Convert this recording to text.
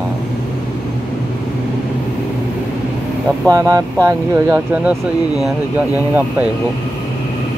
要搬来搬去，要全都是一年是要研究个背后。